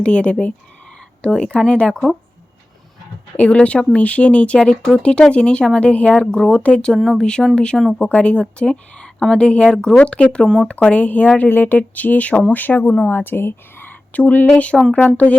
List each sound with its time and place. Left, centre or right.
0.0 s speech: centre
3.3 s speech: centre
6.1 s speech: centre
6.5 s speech: centre
10.8 s speech: centre
14.7 s speech: centre